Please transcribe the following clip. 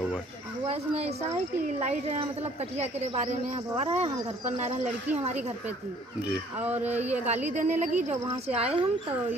हुआ इसमें ऐसा है कि लाइट मतलब कटिया के बारे में भवा रहा है, हम घर पर ना रहे, लड़की हमारी घर पे थी जी। और ये गाली देने लगी। जब वहाँ से आए हम तो।